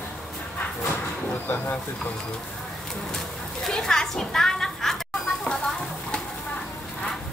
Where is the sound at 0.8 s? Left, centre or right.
Left.